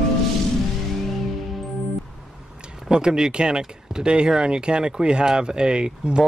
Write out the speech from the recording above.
Welcome to YOUCANIC. Today here on YOUCANIC we have a